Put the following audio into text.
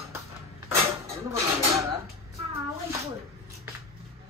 ಒಂದು.